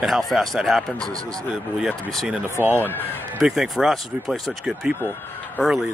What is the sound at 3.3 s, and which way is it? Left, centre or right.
Speech, centre.